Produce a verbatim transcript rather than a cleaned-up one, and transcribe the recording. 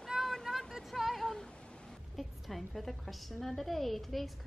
No, not the child. It's time for the question of the day. Today's